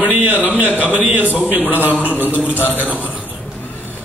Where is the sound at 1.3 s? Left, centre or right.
Right.